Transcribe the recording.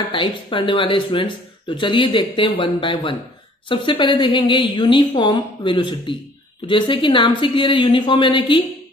Types पढ़ने वाले students, तो चलिए देखते हैं one by one. सबसे पहले देखेंगे यूनिफॉर्म वेलोसिटी। तो जैसे कि नाम से क्लियर है, यूनिफॉर्म यानी कि